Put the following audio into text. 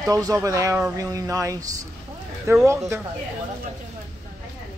Those over there are really nice. They're all.